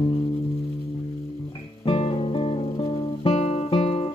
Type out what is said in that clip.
(no speech)